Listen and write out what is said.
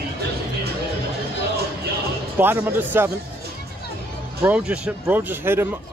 Bottom of the seventh. Brogis hit him.